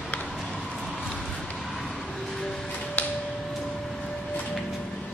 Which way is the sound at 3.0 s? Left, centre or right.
Left.